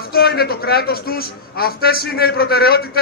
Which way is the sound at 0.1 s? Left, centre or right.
Left.